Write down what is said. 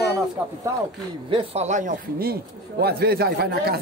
Nas capital, que vê falar em Alfenim, ou às vezes aí vai na casa.